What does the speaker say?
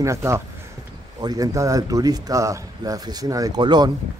Está orientada al turista, la oficina de Colón.